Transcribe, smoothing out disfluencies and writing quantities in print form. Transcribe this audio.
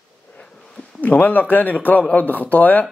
ومن لقياني بقراب الأرض خطايا.